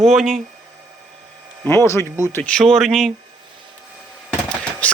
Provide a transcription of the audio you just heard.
Можуть бути чорні.